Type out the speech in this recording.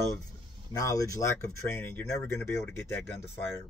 Of knowledge, lack of training, you're never going to be able to get that gun to fire.